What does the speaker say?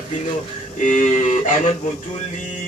Bino et Arnold Motuli.